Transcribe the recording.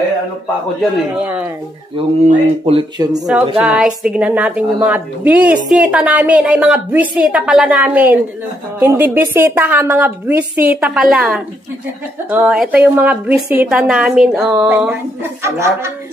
Eh, ano pa ako dyan eh. Ayan. Yung collection ko. So guys, tignan natin yung mga bisita namin. Ay, mga bisita pala namin. Hindi bisita ha, mga bisita pala. Oh, ito yung mga bisita namin, oh.